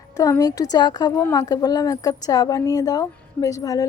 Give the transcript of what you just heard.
তো আমি একটু চা খাবো, মাকে বললাম এক কাপ চা বানিয়ে দাও, বেশ ভালো।